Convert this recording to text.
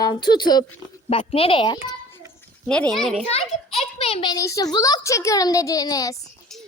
Tutup bak nereye? Nereye nereye? Takip etmeyin beni işte, vlog çekiyorum dediniz.